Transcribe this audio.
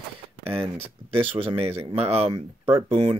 And this was amazing. My Bret Boone.